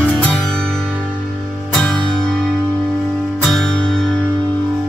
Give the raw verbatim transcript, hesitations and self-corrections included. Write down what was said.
(no speech)